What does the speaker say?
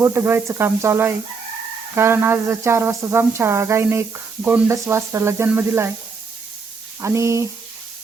गोट धुवायचं काम चालू आहे, कारण आज 4 वाजताच आमच्या गाईने एक गोंडस वासराला जन्म दिला आहे आणि.